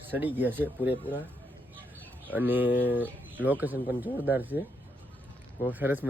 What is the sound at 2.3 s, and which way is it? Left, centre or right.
Speech, centre.